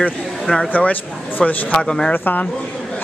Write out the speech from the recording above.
Here with Bernard Koech for the Chicago Marathon.